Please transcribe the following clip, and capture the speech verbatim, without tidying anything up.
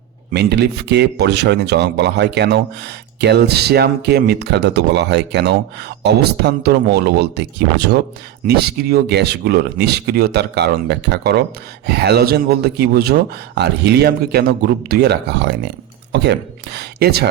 মেন্ডেলিফকে পর্যায় সারণীর জনক বলা হয় কেন? ক্যালসিয়ামকে মৃৎক্ষার ধাতু বলা হয় কেন? অবস্থান্তর মৌল বলতে কি বোঝো? নিষ্ক্রিয় গ্যাসগুলোর নিষ্ক্রিয়তার কারণ ব্যাখ্যা করো। হ্যালোজেন বলতে কি বোঝো? আর হিলিয়ামকে কেন গ্রুপ দুইয়ে রাখা হয়নি? ওকে, এছাড়া।